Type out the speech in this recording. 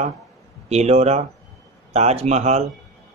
Ellora, Taj Mahal.